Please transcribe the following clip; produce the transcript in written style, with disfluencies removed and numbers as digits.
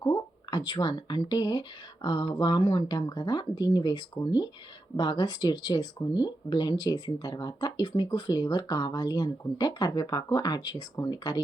అజ్వాన్ అంటే వాము అంటాం కదా, దీన్ని వేసుకొని బాగా స్టిర్ చేసుకొని బ్లెండ్ చేసిన తర్వాత ఇఫ్ మీకు ఫ్లేవర్ కావాలి అనుకుంటే కరివేపాకు యాడ్ చేసుకోండి. కర్రీ.